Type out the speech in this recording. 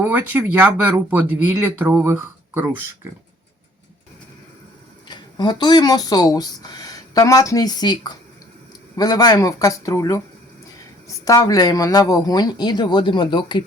Овочів я беру по 2 літрових кружки. Готуємо соус. Томатний сік виливаємо в каструлю, ставляємо на вогонь і доводимо до кипіння.